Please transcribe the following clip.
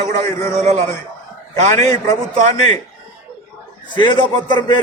కూడా 20 రోజులలో అన్నది. కానీ ప్రభుత్వాన్ని శ్వేతపత్రం పేరు.